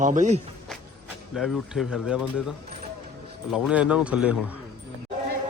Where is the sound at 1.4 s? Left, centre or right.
Centre.